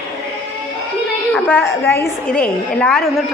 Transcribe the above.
അപ്പോൾ ഗൈസ്, ഇതേ എല്ലാവരും ഒന്ന്.